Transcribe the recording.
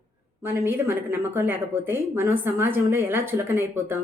మన మీద మనకు నమ్మకం లేకపోతే మనం సమాజంలో ఎలా చులకనైపోతాం?